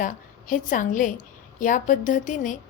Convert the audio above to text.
हे चांगले या पद्धतीने.